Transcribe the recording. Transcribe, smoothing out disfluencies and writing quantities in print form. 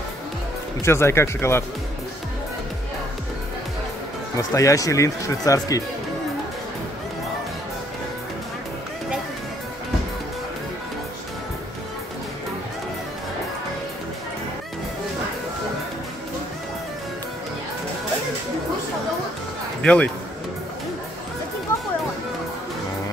Ну что, зай, как шоколад? Настоящий Линдт швейцарский. Белый? Неплохой он.